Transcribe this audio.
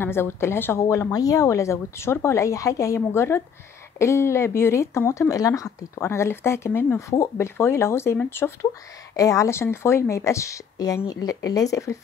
أنا ما زودتلهاش اهو ولا مية ولا زودت شوربة ولا اي حاجة، هي مجرد البيوريه الطماطم اللي أنا حطيته. أنا غلفتها كمان من فوق بال foil اهو زي ما أنتم شفتوا، علشان ال foil ما يبقاش يعني لازق في.